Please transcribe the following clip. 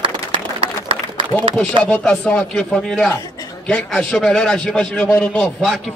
Vamos puxar a votação aqui, família. Quem achou melhor as rimas de meu mano Novak?